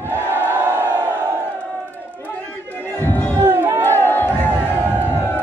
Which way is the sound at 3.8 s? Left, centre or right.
Left.